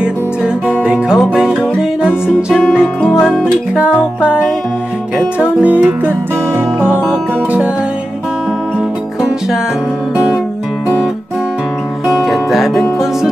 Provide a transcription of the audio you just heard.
ดถึงได้เข้าไปอยู่ในนั้นซึ่งฉันไม่ควรได้เข้าไปแค่เท่านี้ก็ดีพอกับใจ ของฉัน แค่ได้เป็นคนสุด